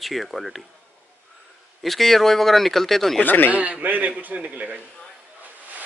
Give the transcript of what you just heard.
अच्छी है क्वालिटी। इसके ये रोए वगैरह निकलते तो नहीं है ना? नहीं नहीं, कुछ नहीं निकलेगा।